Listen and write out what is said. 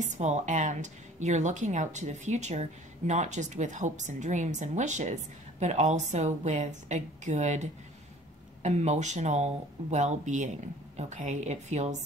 Peaceful, and you're looking out to the future, not just with hopes and dreams and wishes, but also with a good emotional well-being. Okay, it feels